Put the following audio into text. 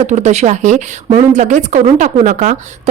चतुर्दशी आहे म्हणून लगेच करून टाकू नका.